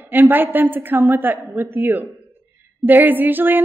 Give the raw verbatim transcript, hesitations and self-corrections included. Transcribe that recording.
Invite them to come with, uh, with you. There is usually an